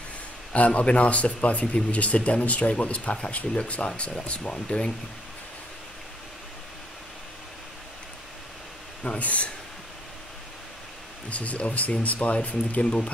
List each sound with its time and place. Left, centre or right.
0.5 s speech: left
4.3 s speech: centre
9.0 s speech: left
11.2 s speech: left